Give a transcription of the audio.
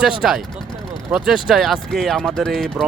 প্রচেষ্টায় আজকে আমাদের এই।